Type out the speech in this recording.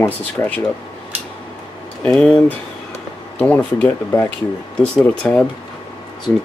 Wants to scratch it up. And don't want to forget the back here. This little tab is going to